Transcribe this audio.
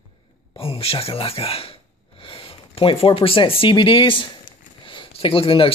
Boom shakalaka. 0.4% CBDs. Let's take a look at the nug.